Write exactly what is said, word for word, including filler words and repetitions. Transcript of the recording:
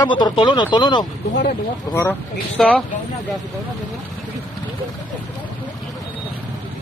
Motor tulo no, tulo no. Duhara, duha. Duhara. Isa.